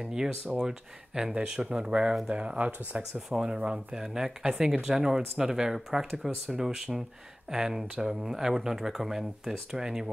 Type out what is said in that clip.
Years old and they should not wear their alto saxophone around their neck. I think in general it's not a very practical solution, and I would not recommend this to anyone.